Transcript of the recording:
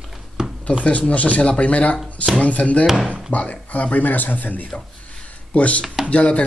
Entonces no sé si a la primera se va a encender. Vale, a la primera se ha encendido. Pues ya la tenemos.